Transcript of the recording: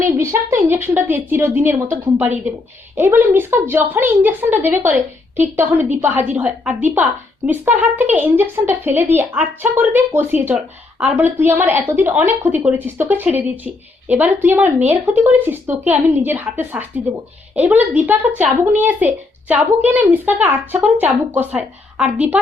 এই বিষাক্ত ইঞ্জেকশনটা দিয়ে চিরদিনের মতো ঘুম পাড়িয়ে দেবো। এই বলে মিসকা যখনই ইঞ্জেকশনটা দেবে করে, ঠিক তখনই দীপা হাজির হয়। আর দীপা মিসকার হাত থেকে ইঞ্জেকশনটা ফেলে দিয়ে আচ্ছা করে দিয়ে কষিয়ে চড় আর বলে, তুই আমার এতদিন অনেক ক্ষতি করেছিস, তোকে ছেড়ে দিয়েছি, এবারে তুই আমার মেয়ের ক্ষতি করেছিস, তোকে আমি নিজের হাতে শাস্তি দেবো। এই বলে দীপা একটা চাবুক নিয়ে এসে চাবুক এনে মিসকাকে আচ্ছা করে চাবুক কষায়। আর দীপা।